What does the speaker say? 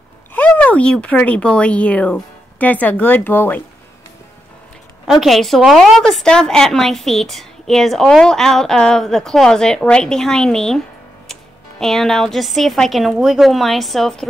Hello, you pretty boy, you. That's a good boy. Okay, so all the stuff at my feet is all out of the closet right behind me. And I'll just see if I can wiggle myself through.